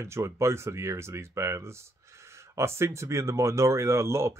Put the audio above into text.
Enjoyed both of the eras of these bands. I seem to be in the minority though. A lot of